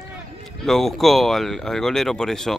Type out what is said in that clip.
Lo buscó al golero, por eso.